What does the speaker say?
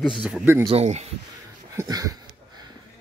This is a forbidden zone.